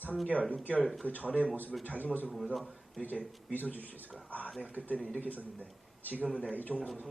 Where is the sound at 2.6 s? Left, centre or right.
Centre.